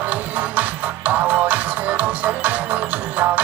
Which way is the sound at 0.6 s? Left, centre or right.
Right.